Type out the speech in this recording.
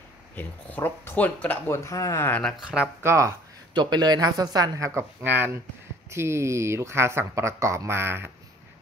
เห็นครบถ้วนกระบวนท่านะครับ ก็จบไปเลยนะครับสั้นๆนะครับกับงานที่ลูกค้าสั่งประกอบมา